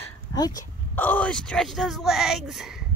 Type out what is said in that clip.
Okay. Oh, stretch those legs.